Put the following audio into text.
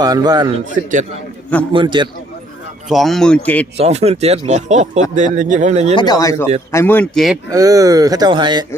อ่านว่า 17 17,000 27,000 27,000 บ่ ผมได้ยิน ผมได้ยิน เขาเจ้าให้ 27,000 ให้ 17,000 เออ เขาเจ้าให้